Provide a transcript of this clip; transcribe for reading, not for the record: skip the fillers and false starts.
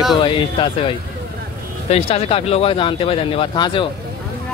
देखो भाई इंस्टा से भाई, तो इंस्टा से काफ़ी लोग जानते हैं भाई, धन्यवाद। कहाँ से हो?